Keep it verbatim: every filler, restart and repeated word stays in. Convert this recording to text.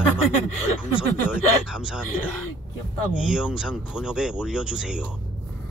아라마님 별풍선 열 개 감사합니다. 귀엽다고. 이 영상 본업에 올려주세요.